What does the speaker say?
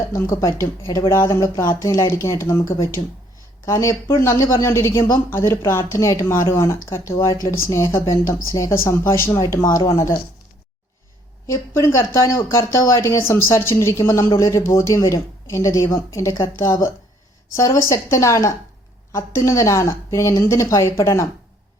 നമുക്ക് പറ്റും. ഇടപെടാതെ നമ്മൾ പ്രാർത്ഥനയിലായിരിക്കാനായിട്ട് നമുക്ക് പറ്റും. കാരണം എപ്പോഴും നന്ദി പറഞ്ഞുകൊണ്ടിരിക്കുമ്പം അതൊരു പ്രാർത്ഥനയായിട്ട് മാറുവാണ്. കർത്താവുമായിട്ടുള്ളൊരു സ്നേഹബന്ധം, സ്നേഹ സംഭാഷണമായിട്ട് മാറുവാണത്. എപ്പോഴും കർത്താവുമായിട്ട് ഇങ്ങനെ സംസാരിച്ചുകൊണ്ടിരിക്കുമ്പോൾ നമ്മുടെ ഉള്ളിലൊരു ബോധ്യം വരും, എന്റെ ദൈവം, എന്റെ കർത്താവ് സർവശക്തനാണ്, അത്യുന്നതനാണ്, പിന്നെ ഞാൻ എന്തിനു ഭയപ്പെടണം?